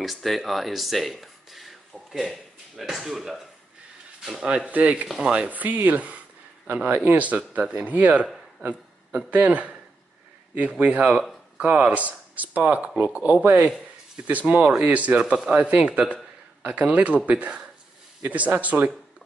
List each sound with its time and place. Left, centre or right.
0.0 s speech: centre
4.6 s speech: right
5.2 s speech: right
5.5 s a man's voice: right
15.1 s speech: right
15.5 s speech: right